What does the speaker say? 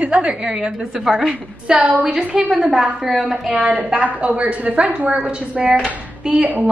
This other area of this apartment. So we just came from the bathroom and back over to the front door, which is where the